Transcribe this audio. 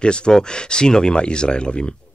Nasljedstvo sinovima Izraelovim.